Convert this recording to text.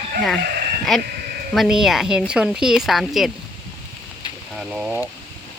ค่ะแอดมณีอ่ะเห็นชนพี่37 ทาล้อ